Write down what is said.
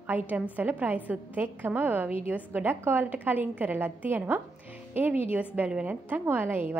Items වල ප්‍රයිසුත් එක්කම videos ගොඩක් ඔයාලට කලින් කරලත් තියෙනවා. ඒ වීඩියෝස් බැලුවේ නැත්නම් ඔයාලා ඒවා.